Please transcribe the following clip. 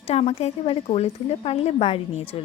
আমাকে একেবারে কোলে তুলে পারলে বাড়ি নিয়ে চলে।